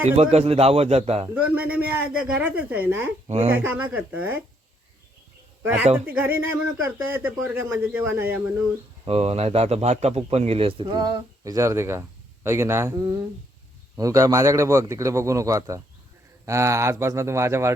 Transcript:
ती बघ कसली धावत जाता. 2 महिने मी आज घरातच आहे ना, मी काय कामा करतोय, पण आता ती घरी नाही म्हणून करतोय ते पोरगा म्हणजे जेवण आहे म्हणून. हो, नाही तर आता भात कापूक पण गेली असते ती. हो. विचारते का, है की नाही? हम्म. मग काय, माझ्याकडे बघ, तिकडे बघू नको आता. हा, आजपासून तू माझ्या.